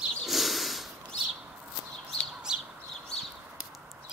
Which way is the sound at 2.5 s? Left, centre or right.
Centre.